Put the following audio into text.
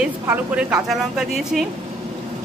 বেশ ভালো করে কাঁচা লঙ্কা দিয়েছি।